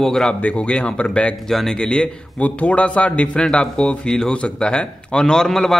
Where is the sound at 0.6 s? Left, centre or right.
Left.